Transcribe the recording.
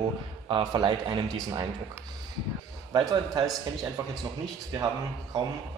Verleiht einem diesen Eindruck. Weitere Details kenne ich einfach jetzt noch nicht. Wir haben kaum